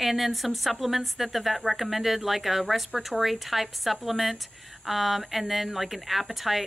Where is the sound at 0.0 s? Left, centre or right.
Centre.